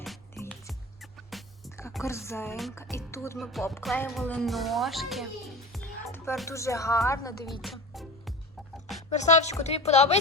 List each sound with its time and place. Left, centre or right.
1.3 s speech: centre
7.6 s music: centre
9.0 s speech: left